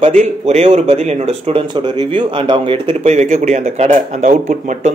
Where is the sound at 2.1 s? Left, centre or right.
Right.